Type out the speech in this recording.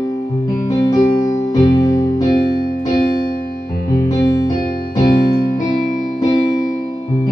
(no speech)